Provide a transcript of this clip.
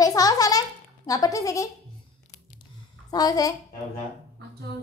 Saus ale? Nggak pedes iki. Saus e. Saus.